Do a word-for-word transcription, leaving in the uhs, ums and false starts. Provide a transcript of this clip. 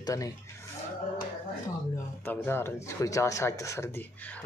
नहीं ताबेदार कोई चाह शाह सर्दी।